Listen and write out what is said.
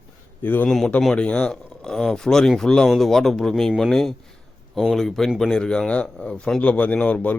இது வந்து மொட்டை மாடிங்க. ஃப்ளோரிங் ஃபுல்லாக வந்து வாட்டர் ப்ரூஃபிங் பண்ணி அவங்களுக்கு பெயிண்ட் பண்ணியிருக்காங்க. ஃப்ரண்ட்டில் பார்த்தீங்கன்னா ஒரு.